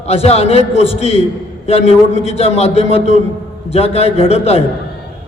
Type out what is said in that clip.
अशा अनेक गोष्टी या निवडणुकीच्या माध्यमातून ज्या काय घडत आहेत.